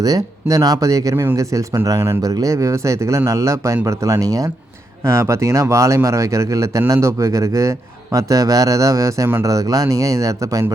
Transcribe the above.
இந்த 40 ஏக்கருமே இவங்க சேல்ஸ் பண்ணுறாங்க நண்பர்களே. விவசாயத்துக்கெல்லாம் நல்லா பயன்படுத்தலாம். நீங்கள் பார்த்தீங்கன்னா வாழை மரம் வைக்கிறதுக்கு, இல்லை தென்னந்தோப்பு வைக்கிறதுக்கு, மற்ற வேறு ஏதாவது விவசாயம் பண்ணுறதுக்கெலாம் நீங்கள் இந்த இடத்த பயன்படுத்த.